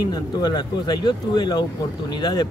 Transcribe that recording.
Todas las cosas. Yo tuve la oportunidad de